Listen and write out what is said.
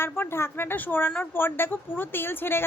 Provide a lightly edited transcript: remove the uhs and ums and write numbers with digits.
তারপর ঢাকনাটা সরানোর পর দেখো পুরো তেল ছেড়ে।